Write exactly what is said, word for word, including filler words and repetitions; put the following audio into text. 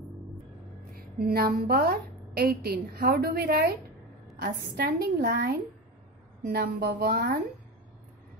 Number eighteen. How do we write? A standing line. Number one.